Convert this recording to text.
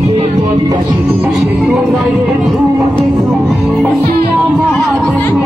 পদ্মা সেতু সেতু নয় রে ধূমকেতু, এশিয়া মহাদেশে।